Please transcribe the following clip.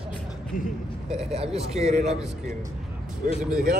I'm just kidding, I'm just kidding. Si me dijera.